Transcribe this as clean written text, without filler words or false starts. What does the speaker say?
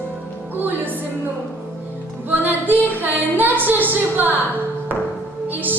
Кулю земну. Вона дихає, наче жива. І